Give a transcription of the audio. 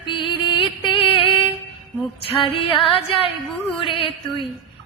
পিরিতে মুখ ছাড়িয়া যাই ঘুরে তুই।